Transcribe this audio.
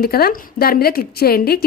కదా, దాని మీద క్లిక్ చేయండి.